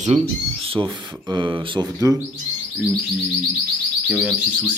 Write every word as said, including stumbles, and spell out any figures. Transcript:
Œufs, sauf, euh, sauf deux. Une qui, qui avait un petit souci.